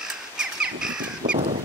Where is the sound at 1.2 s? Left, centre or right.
Right.